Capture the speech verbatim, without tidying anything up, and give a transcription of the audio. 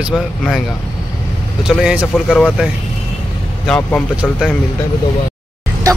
इसमें महंगा। तो चलो यहीं से फुल करवाते हैं, जहाँ पंप चलते हैं, मिलते हैं दोबारा। तो।